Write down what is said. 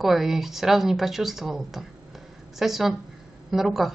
Я их сразу не почувствовала там. Кстати, он на руках.